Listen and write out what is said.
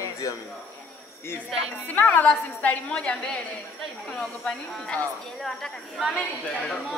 Hivi. Simama basi mstari mmoja mbele. Unaogopa nini? Sijaelewa, nataka Simameni mstari mmoja.